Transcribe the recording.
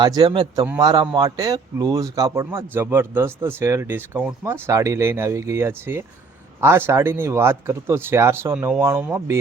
આજે અમે તમારા માટે લૂઝ કાપડમાં જબરદસ્ત સેલ ડિસ્કાઉન્ટમાં સાડી લઈને આવી ગયા છીએ. આ સાડીની વાત કરું તો 499માં બે.